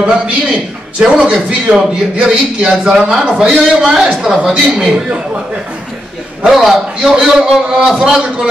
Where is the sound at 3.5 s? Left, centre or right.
Centre.